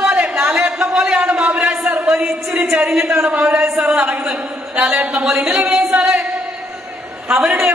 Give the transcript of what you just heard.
ലാലേട്ടനെ പോലെയാണ് ബാബുരാജ് സാർ. ഒരു ഇച്ചിരി ചരിഞ്ഞിട്ടാണ് ബാബുരാജ് സാർ നടക്കുന്നത്. ലാലേട്ടനെ പോലെ ഇല്ലേ വിനയ് സാറേ? അവരുടെ.